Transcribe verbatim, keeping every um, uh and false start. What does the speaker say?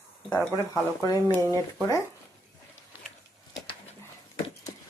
তারপরে ভালো করে ম্যারিনেট করে।